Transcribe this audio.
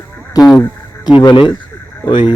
কি বলে ওই।